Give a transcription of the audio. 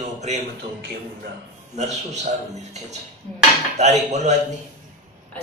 પ્રેમ તો કેવું ના નરસું સારું નિરખે છે. તારીખ બોલો આજની.